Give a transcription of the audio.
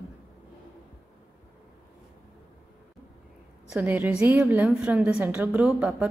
So they receive lymph from the central group, upper